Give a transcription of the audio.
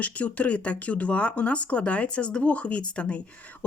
Q3 та Q2 у нас складається з двох відстаней.